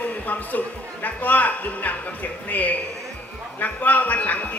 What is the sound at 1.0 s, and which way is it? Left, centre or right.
A man's voice, left.